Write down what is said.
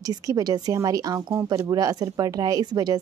जिसकी वजह से हमारी आंखों पर बुरा असर पड़ रहा है। इस वजह।